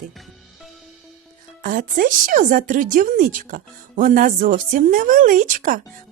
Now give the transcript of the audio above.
А це що за трудівничка? Вона зовсім невеличка.